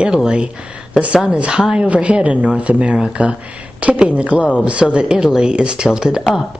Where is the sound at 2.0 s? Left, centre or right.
Right.